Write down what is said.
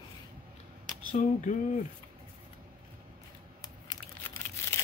So good.